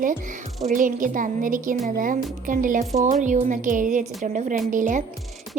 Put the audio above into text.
പുള്ളി എനിക്ക് തന്നിരിക്കുന്നത്. കണ്ടില്ലേ, ഫോർ you എന്നൊക്കെ എഴുതി വെച്ചിട്ടുണ്ട് ഫ്രണ്ടിൽ.